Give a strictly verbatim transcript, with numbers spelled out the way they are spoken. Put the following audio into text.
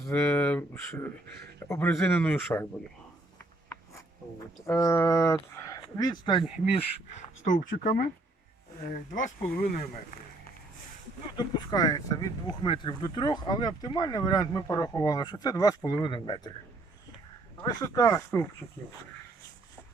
З е, ш- обрезиненою шайбою. От. Е, відстань між стовпчиками е, два з половиною метри. Ну, допускається від двох метрів до трьох, але оптимальний варіант, ми порахували, що це два з половиною метри. Висота стовпчиків.